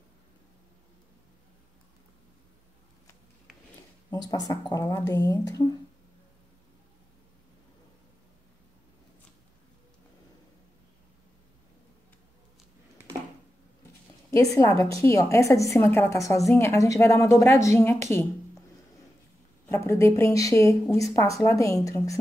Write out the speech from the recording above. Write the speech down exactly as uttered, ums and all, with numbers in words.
Vamos passar cola lá dentro. Esse lado aqui, ó, essa de cima que ela tá sozinha, a gente vai dar uma dobradinha aqui, pra poder preencher o espaço lá dentro.